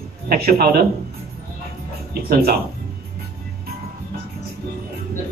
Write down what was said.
Texture powder, it turns out.